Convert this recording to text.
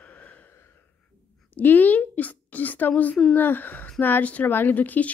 E estamos na área de trabalho do Kit.